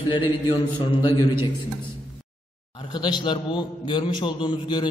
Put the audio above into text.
Videonun sonunda göreceksiniz. Arkadaşlar, bu görmüş olduğunuz görüntü.